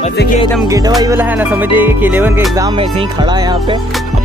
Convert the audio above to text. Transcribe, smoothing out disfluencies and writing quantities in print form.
और देखिए एकदम गेटवा ही वाला है ना, समझिए कि 11 का एग्जाम ऐसे ही खड़ा है यहाँ पे।